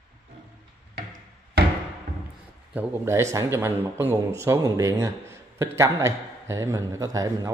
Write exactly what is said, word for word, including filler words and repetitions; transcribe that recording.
Chủ cũng để sẵn cho mình một cái nguồn số nguồn điện phích cắm đây để mình có thể mình nấu.